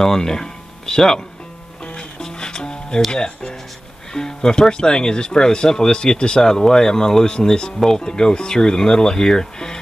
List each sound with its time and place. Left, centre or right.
0.0 s speech: centre
2.2 s music: left
3.1 s speech: left